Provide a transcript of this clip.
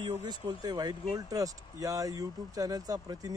Yogesh Kolte, white gold trust या YouTube चॅनलचा प्रतिनिधी.